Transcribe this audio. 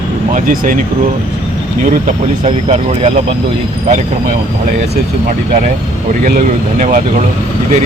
ಮಾಜಿ ಸೈನಿಕರು, ನಿವೃತ್ತ ಪೊಲೀಸ್ ಅಧಿಕಾರಿಗಳು ಎಲ್ಲ ಬಂದು ಈ ಕಾರ್ಯಕ್ರಮ ಬಹಳ ಯಶಸ್ವಿ ಮಾಡಿದ್ದಾರೆ. ಅವರಿಗೆಲ್ಲರಿಗೂ ಧನ್ಯವಾದಗಳು. ಇದೇ.